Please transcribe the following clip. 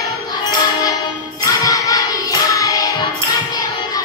उनका स्वागत। दादा दादी आए, हम करते उनका।